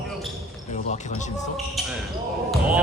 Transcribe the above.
너도 아케 관심 있어? 네.